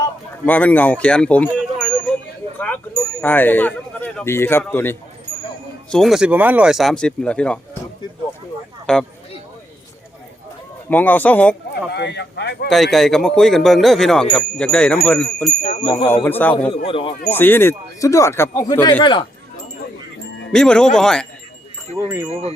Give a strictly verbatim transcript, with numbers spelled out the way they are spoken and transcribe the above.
ว่ามันเงาแขนผม ใช่ ดีครับตัวนี้ สูงก็สิประมาณร้อยสามสิบนี่แหละพี่น้อง ครับ มองเอาเสาหก ไก่ไก่ก็มาคุยกันเบิ่งเด้อพี่น้องครับอยากได้น้ำเพิ่นเพิ่นมองเอาเพิ่นเสาหก สีนี่สุดยอดครับ เอาขึ้น ตัวนี้ ได้ไหมล่ะ มีเบอร์โทรบ่ห้อย บ่มีบ่.